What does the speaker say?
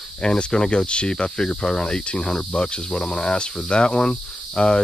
And it's going to go cheap. I figure probably around 1,800 bucks is what I'm going to ask for that one.